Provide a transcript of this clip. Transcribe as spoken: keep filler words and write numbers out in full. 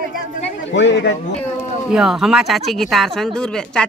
कोई एक यो हमार चाची गिटार छन् दूर।